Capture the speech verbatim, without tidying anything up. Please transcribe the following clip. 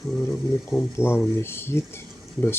Виробником плавний хід, без.